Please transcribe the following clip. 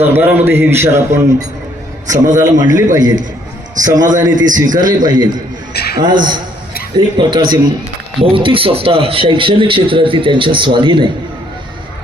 दरबारामध्ये हे विचार आपण समाजाला मांडले पाहिजेत, समाजाने ते स्वीकारले पाहिजेत. आज एक प्रकारचे भौतिक सत्ता शैक्षणिक क्षेत्रात ती त्यांच्या स्वाधीन आहे.